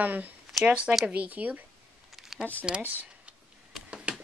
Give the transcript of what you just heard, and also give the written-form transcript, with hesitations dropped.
Just like a V-Cube. That's nice.